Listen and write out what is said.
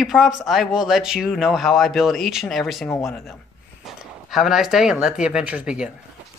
Props, I will let you know how I build each and every single one of them. Have a nice day and let the adventures begin.